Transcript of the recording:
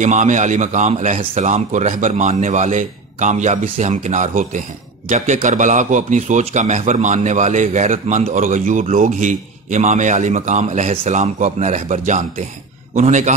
इमाम आली मकाम अलैहिस्सलाम को रहबर मानने वाले कामयाबी से हमकिनार होते हैं, जबकि करबला को अपनी सोच का महवर मानने वाले गैरतमंद और गयूर लोग ही इमाम आली मकाम अलैहिस्सलाम को अपना रहबर जानते हैं। उन्होंने कहा।